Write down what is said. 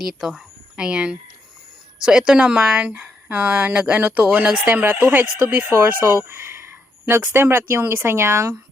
Dito. Ayan. So, ito naman, nag-ano to, oh, nag-stem rot. Two heads to before. So, nag-stem rot yung isa niyang